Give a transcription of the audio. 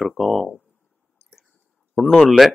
இருக்கோம். ஒன்றும் இல்லை.